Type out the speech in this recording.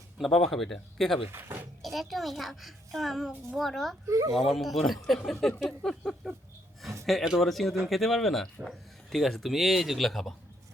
না বাবা খাবে এটা? কে খাবে? এটা তুমি খাও, তোমার মুখ বড়। ও, আমার মুখ বড়। এত বড় চিংড়ি তুমি খেতে পারবে না। ঠিক আছে, তুমি এই যেগুলো খাবা।